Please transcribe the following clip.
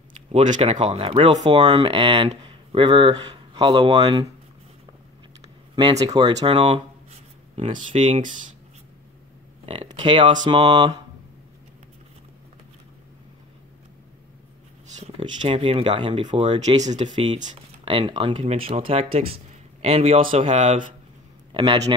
We're just going to call him that. Riddleform and River Hollow One, Manticore Eternal, and the Sphinx, and Chaos Maw, Courage Champion, we got him before, Jace's Defeat, and Unconventional Tactics, and we also have Imaginary.